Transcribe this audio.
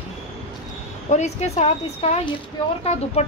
और इसके साथ इसका ये प्योर का दुपट्टा।